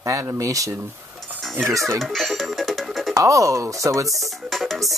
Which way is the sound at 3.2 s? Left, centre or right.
Right.